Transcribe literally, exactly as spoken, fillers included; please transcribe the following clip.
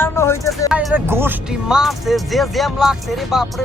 হইতেছে। গোষ্ঠী মারছে, যে জ্যাম লাগছে রে বাপরে।